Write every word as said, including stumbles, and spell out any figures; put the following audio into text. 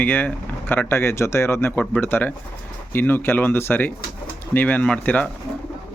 ನಿಮಗೆ ಕರೆಕ್ಟಾಗಿ ಜೊತೆ ಇರೋದನ್ನೇ ಕೊಟ್ಬಿಡ್ತಾರೆ. ಇನ್ನು ಕೆಲವೊಂದು ಸರಿ ನೀವೇನು ಮಾಡ್ತೀರಾ?